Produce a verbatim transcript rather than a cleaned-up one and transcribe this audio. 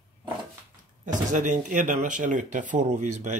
Ezt az edényt érdemes előtte forró vízbe.